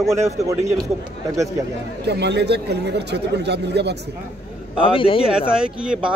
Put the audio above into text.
है उसके अकॉर्डिंग इसको ट्रैंक्विलाइज किया गया है। क्या मान लीजिए कलीनगर क्षेत्र को निजात मिल गया बाघ से? देखिए, ऐसा है कि ये बाघ।